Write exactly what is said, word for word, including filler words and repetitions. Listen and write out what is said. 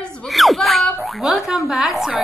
What's up? Welcome back to our